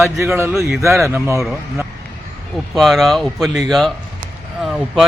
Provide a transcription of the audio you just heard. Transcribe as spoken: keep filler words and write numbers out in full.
ರಾಜ್ಯಗಳಲ್ಲೂ ಇದ್ದಾರೆ ನಮ್ಮವರು. ಉಪ್ಪಾರ, ಉಪ್ಪಲಿಗ, ಉಪ್ಪಾರ.